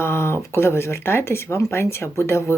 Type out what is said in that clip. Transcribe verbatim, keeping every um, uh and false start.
Коли ви звертаєтесь, вам пенсія буде.